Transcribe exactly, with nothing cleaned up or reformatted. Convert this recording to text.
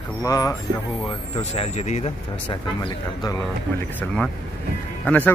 الله اللي هو التوسعة الجديدة، توسعة الملك عبد الله الملك سلمان. أنا.